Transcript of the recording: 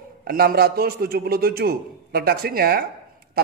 677. Redaksinya,